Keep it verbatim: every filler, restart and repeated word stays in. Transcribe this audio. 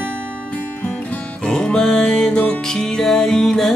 お前の嫌いな。